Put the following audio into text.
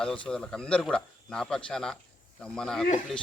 యాదవ సోదరులకు అందరూ కూడా నా పక్షాన మన కొప్లి.